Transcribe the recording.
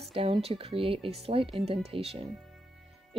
Down to create a slight indentation.